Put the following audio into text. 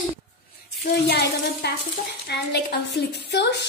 So yeah, I got a pacifier and like I was like so